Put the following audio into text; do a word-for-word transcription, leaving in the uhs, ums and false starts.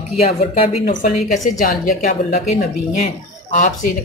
किया। वरका बिन नौफल ने कैसे जान लिया कि आप अल्लाह के नबी हैं? आपसे।